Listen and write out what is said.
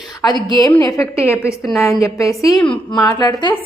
అది గేమ్ని ఎఫెక్ట్ చేపిస్తున్నాయని చెప్పేసి మాట్లాడితే.